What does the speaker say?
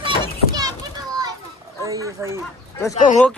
सही। तो इसको हो।